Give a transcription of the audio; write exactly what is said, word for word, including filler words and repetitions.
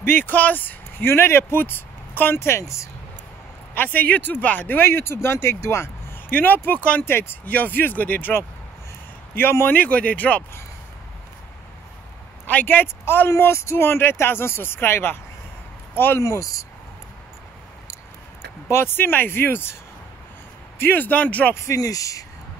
Because you no dey put content. As a YouTuber, the way YouTube don take do am, you no put content, your views go dey drop, your money go dey drop. I get almost two hundred thousand subscriber, almost. But see my views, views don drop finish.